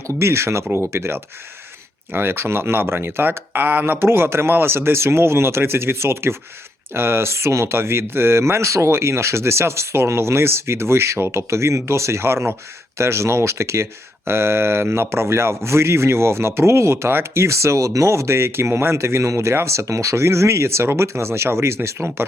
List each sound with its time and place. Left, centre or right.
0.1 s speech: right
14.3 s speech: right
17.4 s speech: right
18.9 s speech: right